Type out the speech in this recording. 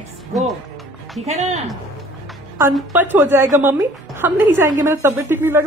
गो, ठीक है ना? अनपच हो जाएगा मम्मी, हम नहीं जाएंगे, मेरा तबीयत ठीक नहीं लग।